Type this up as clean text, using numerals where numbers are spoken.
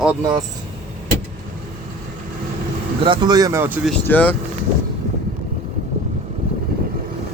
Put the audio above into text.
Od nas. Gratulujemy oczywiście.